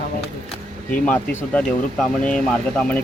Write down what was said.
ही मातीसुद्धा देवरुख ताम्हणे, मार्ग ताम्हणे.